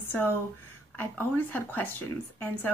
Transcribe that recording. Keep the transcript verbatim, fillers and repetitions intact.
So I've always had questions, and so